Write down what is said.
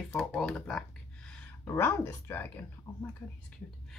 For all the black around this dragon. Oh my god, he's cute.